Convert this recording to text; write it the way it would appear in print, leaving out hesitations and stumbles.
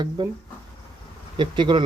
রাখবেন, একটি করে।